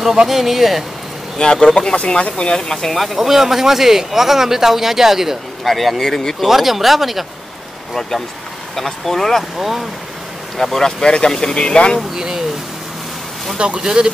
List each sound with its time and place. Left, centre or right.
0.3 s speech: centre
1.4 s speech: left
2.7 s speech: centre
3.2 s speech: centre
5.6 s speech: centre
6.4 s speech: centre
8.7 s speech: centre
9.6 s speech: centre
10.6 s speech: centre
11.5 s speech: left
12.2 s speech: centre
13.6 s speech: right